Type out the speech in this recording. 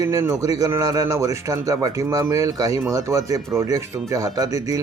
नोकरी करणाऱ्यांना वरिष्ठांचा पाठिंबा मिळेल. काही महत्त्वाचे प्रोजेक्ट्स तुमच्या हातात येतील.